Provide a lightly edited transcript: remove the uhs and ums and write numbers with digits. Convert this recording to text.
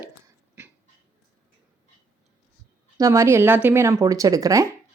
இந்த மாதிரி எல்லாத்தையுமே நான் பொடிச்செடுக்கிறேன்.